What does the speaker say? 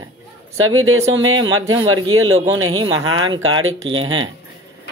सभी देशों में मध्यम वर्गीय लोगों ने ही महान कार्य किए हैं।